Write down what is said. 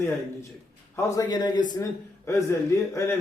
Yayınlayacak. Havza Genelgesi'nin özelliği, önemi.